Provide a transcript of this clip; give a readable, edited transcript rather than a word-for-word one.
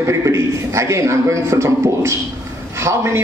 Everybody, again, I'm going for some polls. How many